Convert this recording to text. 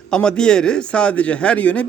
Ama diğeri sadece her yöne.